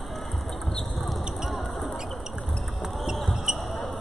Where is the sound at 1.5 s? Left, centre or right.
Centre.